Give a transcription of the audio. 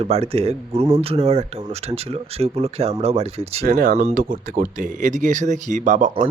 বাড়িতে গুরুমন্ত্র নেওয়ার একটা অনুষ্ঠান ছিল, সেই উপলক্ষে আমরাও বাড়ি ফিরছি ট্রেনে আনন্দ করতে করতে। এদিকে এসে দেখি বাবা।